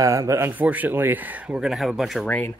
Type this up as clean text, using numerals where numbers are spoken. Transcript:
But unfortunately, we're going to have a bunch of rain.